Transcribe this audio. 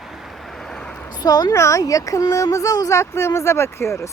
Sonra yakınlığımıza, uzaklığımıza bakıyoruz.